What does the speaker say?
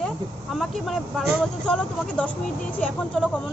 আমাকে মানে বারবার বলছে চলো তোমাকে 10 মিনিট দিয়েছি, এখন চলো কমন।